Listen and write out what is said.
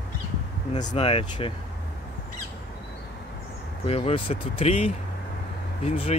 Не знаю, чи появився тут рій. Він же.